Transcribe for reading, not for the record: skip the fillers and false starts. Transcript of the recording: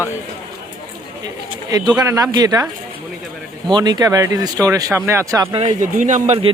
এই দোকানের নাম কি এটা? মনিকা ভ্যারাইটিস স্টোরের সামনে। আচ্ছা, আপনারা এই যে 2 নাম্বার গেট।